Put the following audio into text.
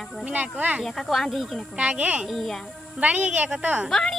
Mena kowa? Iya, kako andi kina ko. Kage? Iya. Baniya geya ko to? Baniya.